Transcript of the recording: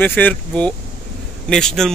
में फिर वो नेशनल।